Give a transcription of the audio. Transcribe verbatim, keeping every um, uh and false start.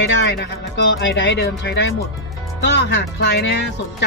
ได้นะคะแล้วก็ iDrive เดิมใช้ได้หมด ก็หากใครนะสนใจ